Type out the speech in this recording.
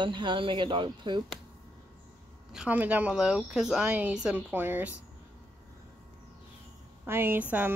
On how to make a dog poop, comment down below, because I need some pointers. I need some.